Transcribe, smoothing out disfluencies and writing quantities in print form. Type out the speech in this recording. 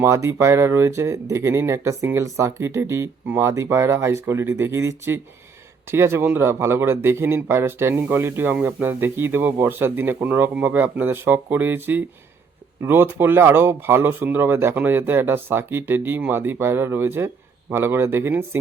মাদি পায়রা রয়েছে, দেখে নিন। একটা single Psaki teddy মাদি পায়রা, আইস কোয়ালিটি দেখিয়ে দিচ্ছি। ঠিক আছে বন্ধুরা, ভালো করে দেখে নিন। পায়রা স্ট্যান্ডিং কোয়ালিটিও আমি আপনাদের দেখিয়ে দেবো। বর্ষার দিনে কোনো রকমভাবে আপনাদের শখ করিয়েছি, রোদ পড়লে আরও ভালো সুন্দরভাবে দেখানো যেত। একটা সাকি টেডি মাদি পায়রা রয়েছে, ভালো করে দেখে নিন।